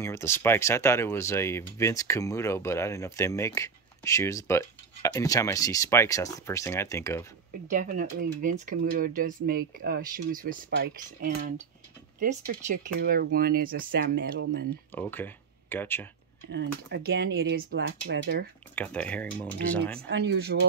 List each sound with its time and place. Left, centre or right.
0.0 s speech: centre
7.7 s speech: centre
14.9 s speech: centre
16.4 s speech: right
18.8 s speech: centre
20.1 s speech: right